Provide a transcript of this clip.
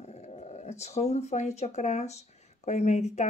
Het schonen van je chakra's. Kan je meditatie.